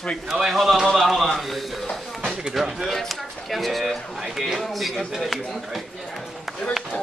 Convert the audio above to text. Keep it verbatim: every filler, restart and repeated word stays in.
No wait, hold on, hold on, hold on. That's a good draw. Yeah, I gave you said that you won, right?